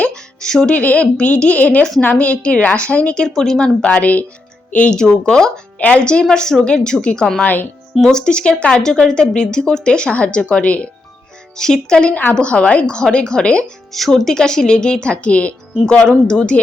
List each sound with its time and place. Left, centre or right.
0.1 s music: centre
0.7 s a woman's voice: left
3.2 s speech: centre; by 4.9 s left
4.9 s a woman's voice: centre
7.4 s speech: left
8.0 s a woman's voice: centre
11.5 s a woman's voice: centre
13.9 s a woman's voice: centre; by 16.6 s left